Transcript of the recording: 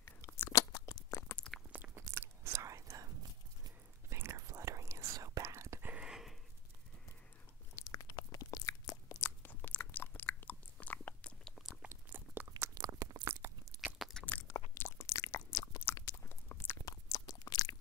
Sorry, the finger fluttering is so bad.